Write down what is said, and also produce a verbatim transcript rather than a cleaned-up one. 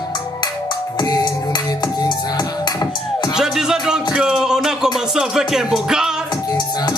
Je disais donc qu'on a commencé avec un bogard.